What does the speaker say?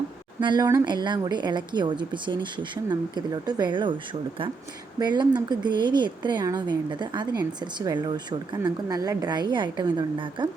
നല്ലോണം എല്ലാം കൂടി ഇളക്കി യോജിപ്പിച്ചതിന് ശേഷം നമുക്കിതിലോട്ട് വെള്ളം ഒഴിച്ചു കൊടുക്കാം. വെള്ളം നമുക്ക് ഗ്രേവി എത്രയാണോ വേണ്ടത് അതിനനുസരിച്ച് വെള്ളം ഒഴിച്ചു കൊടുക്കാം. നമുക്ക് നല്ല ഡ്രൈ ആയിട്ടും ഇതുണ്ടാക്കാം.